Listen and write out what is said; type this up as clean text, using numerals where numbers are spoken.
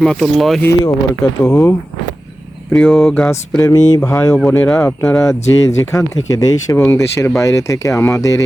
রহমতুল্লাহি ওবরকাতুহু। প্রিয় গাছপ্রেমী ভাই ও বোনেরা, আপনারা যে যেখান থেকে দেশ এবং দেশের বাইরে থেকে আমাদের